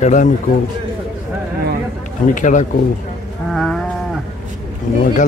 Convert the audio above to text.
কেডা আমি কো, আমি কেডা কো?